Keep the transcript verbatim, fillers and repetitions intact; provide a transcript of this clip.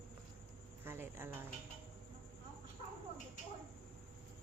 อร่อยอร่อย